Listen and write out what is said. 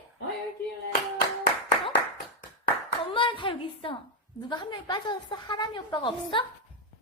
아유, 귀여워. 엄마는 다 여기 있어. 누가 한 명이 빠졌어? 하람이 오빠가 없어?